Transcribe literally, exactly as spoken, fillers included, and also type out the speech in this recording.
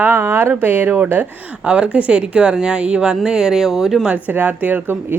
ആ ആറ് പേരോട് അവർക്ക് ശരിക്കും പറഞ്ഞാൽ ഈ വന്നു കയറിയ ഒരു മത്സരാർത്ഥികൾക്കും.